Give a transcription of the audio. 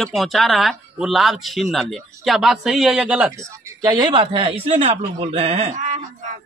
पहुंचा रहा है वो लाभ छीन ना ले। क्या बात सही है या गलत है? क्या यही बात है, इसलिए ना आप लोग बोल रहे हैं?